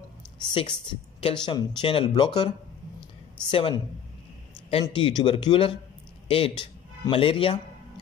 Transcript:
Sixth, calcium channel blocker. 7, anti-tubercular. 8, malaria.